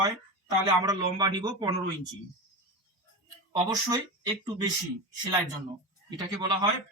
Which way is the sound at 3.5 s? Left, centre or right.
Centre.